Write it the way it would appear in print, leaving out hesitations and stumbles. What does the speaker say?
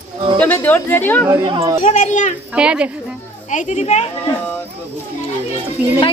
मैं जोड़ दे रही हूँ। है देख।